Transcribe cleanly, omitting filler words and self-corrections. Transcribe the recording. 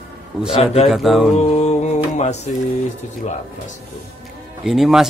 Usia 3 tahun. Masih cuci labas itu. Ini masih.